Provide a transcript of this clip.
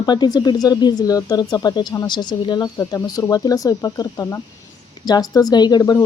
चपातीचं पीठ जर भिजलं तर चपात्या छान अशा चवीला लागतात. त्यामुळे सुरुवातीला स्वयंपाक करताना जास्तच घाई गडबड.